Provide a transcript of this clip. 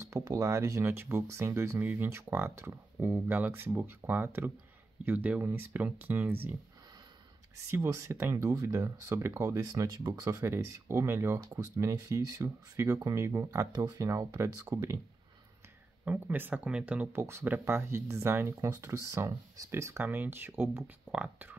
Populares de notebooks em 2024, o Galaxy Book 4 e o Dell Inspiron 15. Se você está em dúvida sobre qual desses notebooks oferece o melhor custo-benefício, fica comigo até o final para descobrir. Vamos começar comentando um pouco sobre a parte de design e construção, especificamente o Book 4.